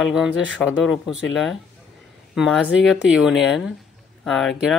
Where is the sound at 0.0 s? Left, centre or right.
Centre.